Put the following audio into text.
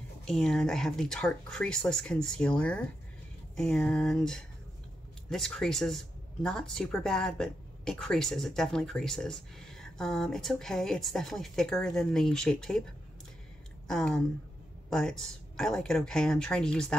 And I have the Tarte Creaseless Concealer, and this creases not super bad, but it creases. It definitely creases. It's okay. It's definitely thicker than the Shape Tape, but I like it okay. I'm trying to use that.